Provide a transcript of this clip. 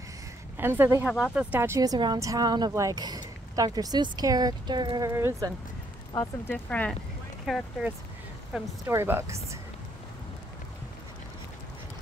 And so they have lots of statues around town of like Dr. Seuss characters and lots of different characters from storybooks.